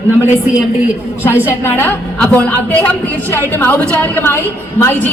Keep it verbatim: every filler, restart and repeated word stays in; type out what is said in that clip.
നമ്മുടെ C M D Shaji ചേട്ടനാണ്. അപ്പോൾ അദ്ദേഹം തീർച്ചയായിട്ടും ഔപചാരികമായി മൈജി.